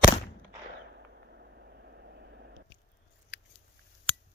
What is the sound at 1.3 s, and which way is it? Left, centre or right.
Vehicle, right.